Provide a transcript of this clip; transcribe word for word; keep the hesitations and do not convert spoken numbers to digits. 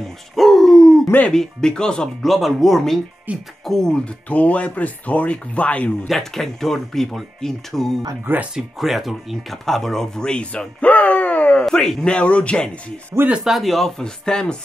Maybe because of global warming, it could to a prehistoric virus that can turn people into aggressive creatures incapable of reason. three. Neurogenesis. With the study of stem